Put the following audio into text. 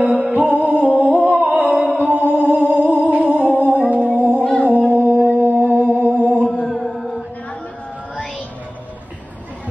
توعدون.